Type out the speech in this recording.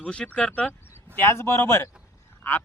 भुसभुशीत करतं. त्याचबरोबर.